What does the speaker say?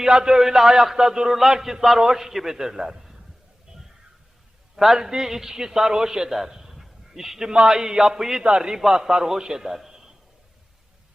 Dünyada öyle ayakta dururlar ki sarhoş gibidirler. Ferdi içki sarhoş eder. İçtimai yapıyı da riba sarhoş eder.